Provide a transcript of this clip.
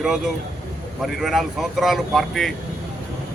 ఈరోజు మరి 24 సంవత్సరాలు పార్టీ.